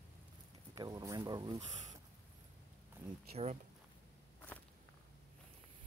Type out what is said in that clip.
Got a little rainbow roof and cherub.